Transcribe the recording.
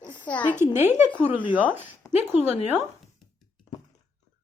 Peki neyle kuruluyor? Ne kullanıyor?